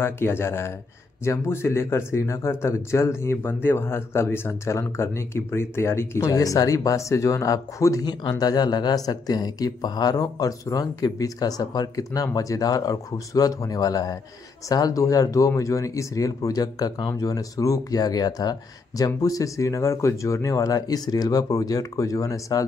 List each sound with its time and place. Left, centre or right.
0.0 s speech: left
8.0 s speech: left